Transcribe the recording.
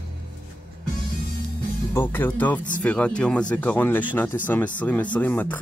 בוקר טוב, צפירת יום הזיכרון לשנת 2020 מתחילה.